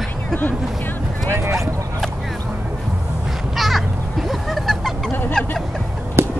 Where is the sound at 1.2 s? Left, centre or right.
Right.